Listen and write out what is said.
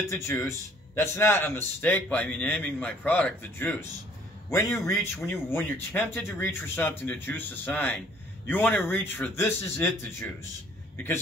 The Juice. That's not a mistake by me naming my product The Juice. When you're tempted to reach for something to juice the sign, you want to reach for This Is It, The Juice, because